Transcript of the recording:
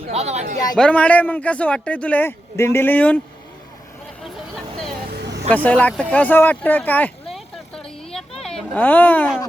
बरं माडे, मग कसं वाटतंय तुला दिंडीला येऊन? कसं लागतं, कसं वाटतं काय? हा.